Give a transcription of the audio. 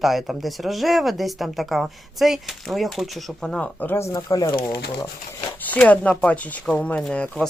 Там десь рожева, десь там така цей. Ну, я хочу, щоб вона разнокольорова була. Ще одна пачечка у мене.